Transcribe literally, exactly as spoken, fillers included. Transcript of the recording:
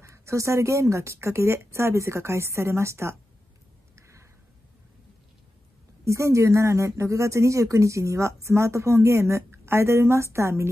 ソーシャルゲームがきっかけでサービスが開始されました。にせんじゅうななねんろくがつにじゅうくにちにはスマートフォンゲームアイドルマスターミニ。